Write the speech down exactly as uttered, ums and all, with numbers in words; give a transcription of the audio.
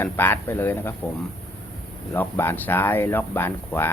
ปาดไปเลยนะครับผม ล็อกบานซ้าย ล็อกบานขวา